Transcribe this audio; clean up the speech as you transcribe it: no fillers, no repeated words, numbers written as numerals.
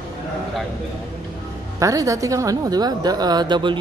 Pare, dati kang ano, di ba?